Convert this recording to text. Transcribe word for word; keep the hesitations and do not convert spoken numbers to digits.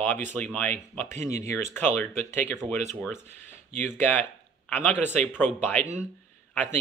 Obviously, my opinion here is colored, but take it for what it's worth. You've got, I'm not gonna say pro-Biden. I think